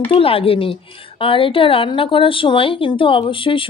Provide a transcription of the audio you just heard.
লাগেনি। আর এটা রান্না করার সময় কিন্তু অবশ্যই।